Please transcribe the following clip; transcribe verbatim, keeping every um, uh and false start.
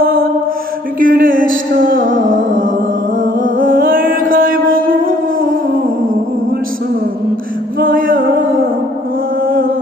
Güneş doğar, kaybolursun vay aman.